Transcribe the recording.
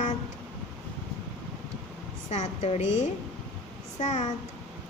સાતડે સાત.